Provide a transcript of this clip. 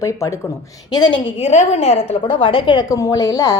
போய் படுக்கணும். இதை நீங்கள் இரவு நேரத்தில் கூட வடகிழக்கு மூலையில்.